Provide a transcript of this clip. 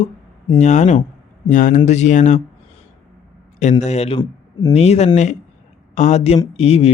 ഞാനോ? ഞാനെന്ത് ചെയ്യാനാ? എന്തായാലും നീ തന്നെ ആദ്യം ഈ